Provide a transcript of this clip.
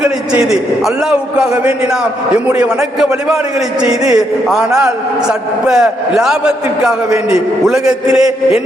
செய்து அல்லாஹ்வுக்காக வேண்டி நாம் எம்முடைய வணக்க வழிபாடுகளை செய்து, ஆனால் சற்ப லாபத்திற்காக வேண்டி உலகத்திலே.